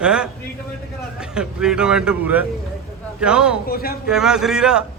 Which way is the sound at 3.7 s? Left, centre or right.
Left.